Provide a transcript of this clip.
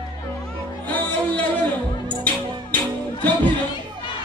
Uyu amene chapita.